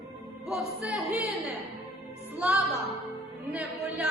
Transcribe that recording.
Бо все гине, слава не поляже.